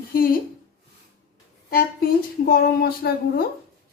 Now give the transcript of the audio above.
ঘি, 1 পিঞ্চ গরম মশলা গুঁড়ো।